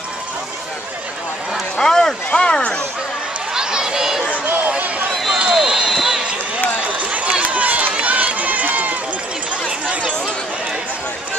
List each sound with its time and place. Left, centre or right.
1.8 s run: centre
2.3 s speech: left
3.5 s a sound: centre
4.6 s run: right
5.4 s a sound: centre
5.9 s run: centre
7.0 s run: right
9.7 s chatter: right